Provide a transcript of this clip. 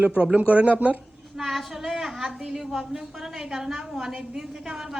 Problem করে না আপনার? না, আসলে হাত দিলে প্রবলেম করে না, এই কারণে আমি অনেক দিন থেকে আমার।